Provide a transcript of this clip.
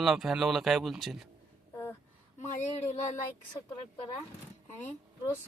Fan लोकला काय बोलशील? माझ्या व्हिडिओला लाईक, सबस्क्राईब करा आणि रोज.